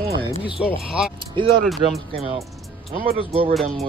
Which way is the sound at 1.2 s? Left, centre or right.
Centre.